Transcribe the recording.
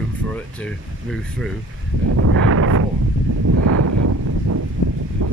For it to move through than we had before.